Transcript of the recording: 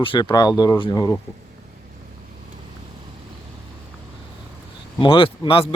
Порушує правил дорожнього руху. Могли, нас би.